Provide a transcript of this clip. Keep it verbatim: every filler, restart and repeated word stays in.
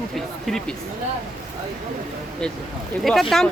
Piece, three piece. এটার দাম।